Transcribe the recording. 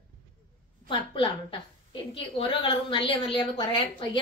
Purple ആണ് കേട്ടോ. എനിക്ക് ഓരോ കളറും നല്ല നല്ലതെന്ന് പറയാൻ വയ്യ.